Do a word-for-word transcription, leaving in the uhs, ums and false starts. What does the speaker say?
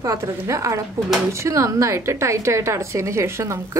പാത്രത്തിന്റെ അടപ്പ് ഉപയോഗിച്ച് നന്നായിട്ട് ടൈറ്റായിട്ട് അടച്ചതിന് ശേഷം നമുക്ക്